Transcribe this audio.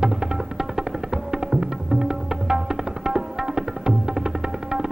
(no speech)